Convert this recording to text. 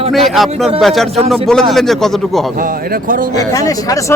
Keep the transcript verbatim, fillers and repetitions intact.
আপনি আপনার বেচার জন্য বলে দিলেন যে কতটুকু হবে। এটা খরচ। এখানে সাড়ে।